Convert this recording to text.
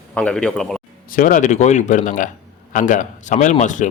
வாங்க வீடியோக்குள்ளே போகலாம். சிவராத்திரி கோயிலுக்கு போயிருந்தாங்க. அங்கே சமையல் மாஸ்டர்.